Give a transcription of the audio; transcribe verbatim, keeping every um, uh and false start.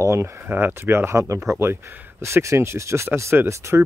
On uh, to be able to hunt them properly. The six inch is just, as I said, it's too